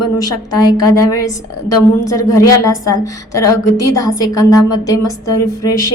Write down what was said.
बनवू शकता. एखाद्या वेळेस दमून जर घरी आला असाल तर अगदी 10 सेकंदामध्ये मस्त रिफ्रेश.